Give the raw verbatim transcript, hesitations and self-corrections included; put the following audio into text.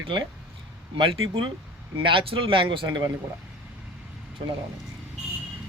వీటిని multiple natural mangoes అండి ఇవన్నీ కూడా. చూడాలి.